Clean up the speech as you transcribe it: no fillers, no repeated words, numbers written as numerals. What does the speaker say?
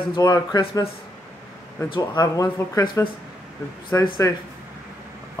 Enjoy our Christmas. Have a wonderful Christmas and stay safe.